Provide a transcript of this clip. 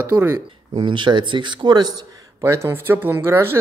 Уменьшается их скорость, поэтому в теплом гараже.